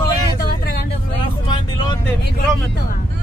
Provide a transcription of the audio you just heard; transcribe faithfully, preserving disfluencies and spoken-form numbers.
Gordito va tragando grueso. Mandilón de kilómetros.